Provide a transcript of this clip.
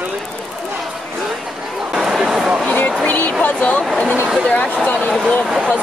You do a 3D puzzle, and then you put their actions on, you can blow up the puzzle.